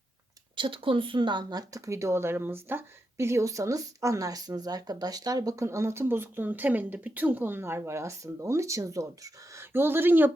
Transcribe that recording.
Çatı konusunu da anlattık videolarımızda. Biliyorsanız anlarsınız arkadaşlar. Bakın anlatım bozukluğunun temelinde bütün konular var aslında. Onun için zordur. Yolların